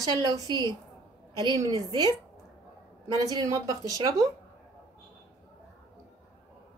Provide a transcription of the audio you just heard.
عشان لو فيه قليل من الزيت مناديل المطبخ تشربه.